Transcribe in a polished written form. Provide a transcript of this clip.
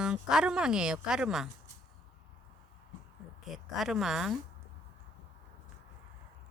까르망이에요. 까르망. 이렇게 까르망.